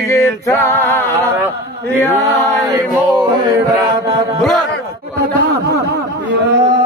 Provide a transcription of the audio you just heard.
Gitara, ja i moj brat. Brat!